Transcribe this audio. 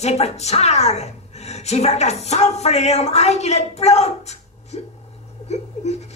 Sie bezahlen! Sie werden ersaufen in ihrem eigenen Blut!